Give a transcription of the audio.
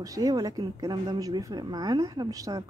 كروشيه، ولكن الكلام ده مش بيفرق معانا، إحنا بنشتغل.